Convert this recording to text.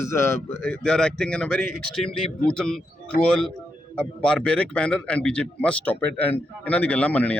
They are acting in a very extremely brutal, cruel, barbaric manner and BJP must stop it and ایہناں the گلاں مننیاں۔